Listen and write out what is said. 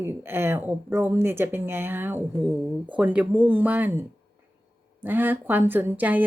อบรมเนี่ยจะเป็นไงฮะโอ้โหคนจะมุ่งมั่น นะคะความสนใจ